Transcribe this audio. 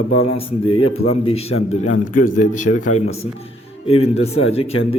Bağlansın diye yapılan bir işlemdir. Yani gözleri dışarı kaymasın. Evinde sadece kendi